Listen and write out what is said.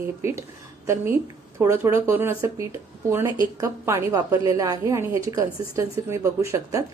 हे पीठ. तर मी थोडं थोडं करून असं पीठ पूर्ण 1 कप पाणी वापरलेलं आहे आणि ह्याची कन्सिस्टन्सी तुम्ही बघू शकता.